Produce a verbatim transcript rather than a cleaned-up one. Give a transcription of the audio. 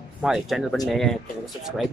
हमारे चैनल पर नए हैं, चैनल को सब्सक्राइब।